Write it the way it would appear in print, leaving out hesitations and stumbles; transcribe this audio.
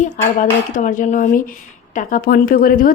আর বাদ বাকি তোমার জন্য আমি টাকা ফোনপে করে দেবো।